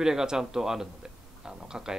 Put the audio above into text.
ブレがちゃんとあるので、抱え